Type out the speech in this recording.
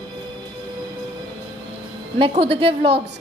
मैं खुद के व्लॉग्स।